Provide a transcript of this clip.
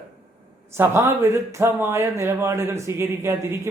സഭാവിരുദ്ധമായ നിലപാടുകൾ സ്വീകരിക്കാതിരിക്കും.